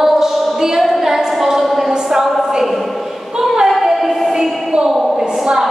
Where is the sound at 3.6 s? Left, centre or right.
Centre.